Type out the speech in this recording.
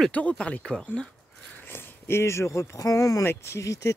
Le taureau par les cornes et je reprends mon activité.